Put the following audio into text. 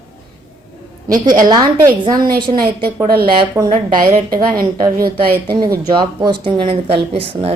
మీకు ఎలాంటి ఎగ్జామినేషన్ అయితే కూడా లేకుండా డైరెక్ట్గా ఇంటర్వ్యూతో అయితే మీకు జాబ్ పోస్టింగ్ అనేది కల్పిస్తున్నారు.